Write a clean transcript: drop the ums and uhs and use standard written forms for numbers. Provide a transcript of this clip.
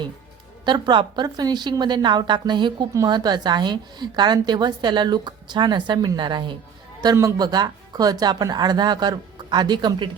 तर प्रॉपर फिनिशिंगमध्ये नाव टाकणं हे खूप महत्त्वाचं आहे, कारण तेव्हाच त्याला लुक छान असा मिळणार आहे. तर मग बघा, खचा आपण अर्धा आकार आधी कंप्लीट.